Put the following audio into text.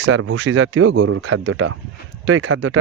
আর ভুসি জাতীয় গরুর খাদ্যটা। তো এই খাদ্যটা।